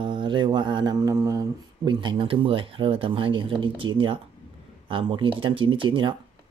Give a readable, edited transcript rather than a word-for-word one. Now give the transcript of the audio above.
Reiwa năm năm Bình Thành năm thứ 10, rơi vào tầm 2009 gì đó, 1999 gì đó.